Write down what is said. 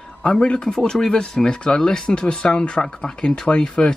I'm really looking forward to revisiting this because I listened to the soundtrack back in 2013.